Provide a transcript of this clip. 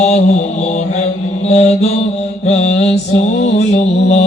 മുഹമ്മദു റസൂലുള്ളാഹ്.